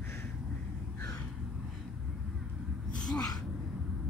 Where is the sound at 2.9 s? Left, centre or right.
Centre.